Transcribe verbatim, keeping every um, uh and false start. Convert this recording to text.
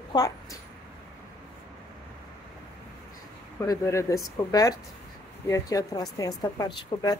Quarto. O corredor é desse coberto. E aqui atrás tem esta parte coberta.